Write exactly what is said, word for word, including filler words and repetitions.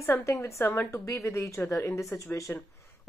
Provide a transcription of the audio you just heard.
Something with someone to be with each other in this situation.